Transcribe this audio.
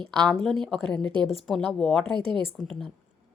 అందులోనే ఒక 2 టేబుల్ స్పూన్ల వాటర్ అయితే వేసుకుంటున్నాను.